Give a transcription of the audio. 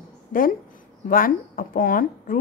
Then 1 upon root.